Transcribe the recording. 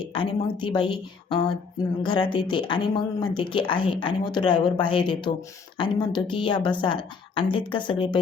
आणि मग ती बाई घरात येते आणि मग म्हणते की आहे. आणि मग तो ड्रायव्हर बाहेर येतो आणि म्हणतो की या बसा, आणलेत का सगळे पैसे?